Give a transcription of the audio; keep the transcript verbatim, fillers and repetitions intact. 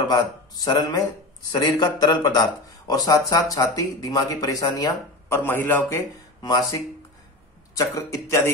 पदार्थ, सरल में शरीर का तरल पदार्थ और साथ साथ छाती, दिमागी परेशानियां और महिलाओं के मासिक चक्र इत्यादि।